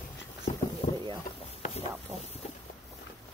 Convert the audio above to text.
See the video. Doubtful.